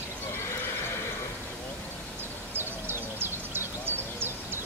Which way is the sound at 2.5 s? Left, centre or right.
Right.